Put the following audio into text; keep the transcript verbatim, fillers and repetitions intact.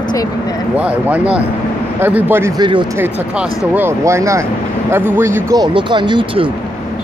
Taping this. Why? Why not? Everybody videotapes across the world. Why not? Everywhere you go, look on YouTube.